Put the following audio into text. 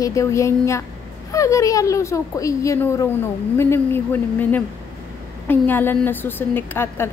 ሄደው የኛ ሀገር ያለው ሰው እኮ እየኖረው ነው። ምንም ይሁን ምንም እኛ ለነሱ ስንቃጠል።